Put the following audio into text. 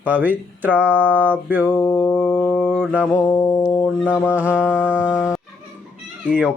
పవిత్రాభ్యో నమో నమః. ఈ.